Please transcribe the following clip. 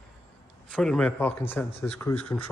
Front and rear parking sensors, cruise control.